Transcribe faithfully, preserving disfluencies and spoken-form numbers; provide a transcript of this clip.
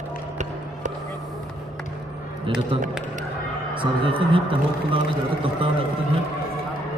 Деретан салгыхын хеп тахол кулааны кыратык тохтаан ыппытын хеп.